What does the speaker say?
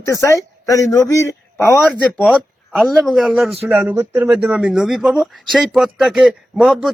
চাই, তাহলে নবীর পাওয়ার যে পথ, আল্লাহ এবং আল্লাহ রসুলের আনুগত্যের মাধ্যমে আমি নবী পাবো, সেই পথটাকে মহব্বত।